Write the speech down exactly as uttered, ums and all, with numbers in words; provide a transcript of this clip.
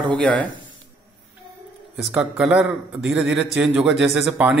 हो गया है। इसका कलर धीरे धीरे चेंज होगा जैसे जैसे पानी।